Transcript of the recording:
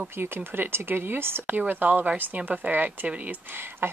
Hope you can put it to good use here with all of our Stamp-A-Fair activities. I